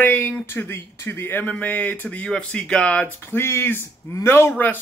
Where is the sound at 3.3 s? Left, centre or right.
Left.